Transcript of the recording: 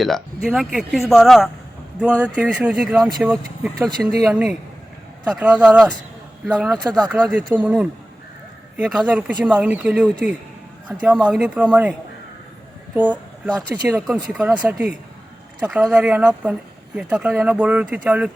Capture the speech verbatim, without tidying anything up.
दिनांक एकवीस बारा दोन हजार तेवीस रोजी ग्रामसेवक विठ्ठल शिंदे यांनी तक्रारदारास लग्नाचा दाखला देतो म्हणून एक हजार रुपयाची मागणी केली होती आणि त्या मागणीप्रमाणे तो लाचेची रक्कम स्वीकारण्यासाठी तक्रारदार यांना पण तक्रार यांना बोलवले होती. त्यावेळी.